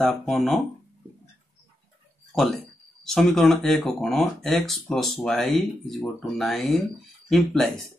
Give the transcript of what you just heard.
ସ୍ଥାପନ କଲେ ସମୀକରଣ 1 କ'ଣ? X plus y is equal to 9 implies।